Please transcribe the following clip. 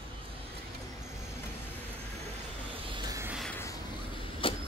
(no speech)